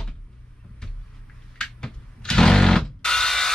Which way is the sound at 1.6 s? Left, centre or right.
Centre.